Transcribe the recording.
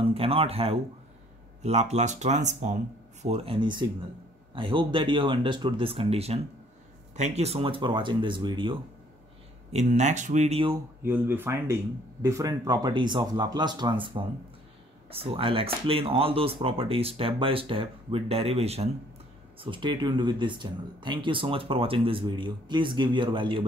One cannot have Laplace transform for any signal. I hope that you have understood this condition. Thank you so much for watching this video. In next video, you will be finding different properties of Laplace transform. So I'll explain all those properties step by step with derivation. So stay tuned with this channel. Thank you so much for watching this video. Please give your valuable